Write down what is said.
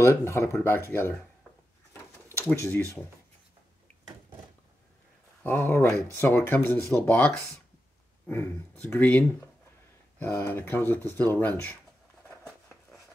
It and how to put it back together, which is useful. All right, so it comes in this little box. It's green, and it comes with this little wrench.